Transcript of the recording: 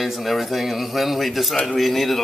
And everything, and then we decided we needed a